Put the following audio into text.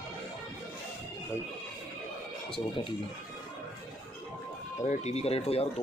भाई इसे बोलते हैं टीवी। अरे टीवी का रेट तो यार।